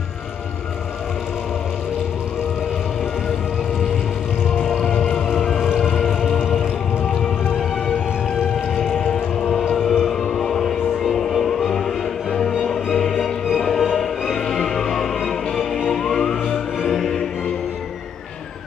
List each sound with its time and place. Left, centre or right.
4.6 s music: centre
4.8 s vehicle: centre
5.6 s siren: centre
6.5 s music: centre
9.8 s civil defense siren: centre
10.3 s music: centre
13.6 s music: centre